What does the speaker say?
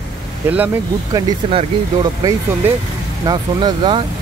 எல்லாமே குட் கண்டிஷனாக இருக்குது. இதோட ப்ரைஸ் வந்து நான் சொன்னது தான்.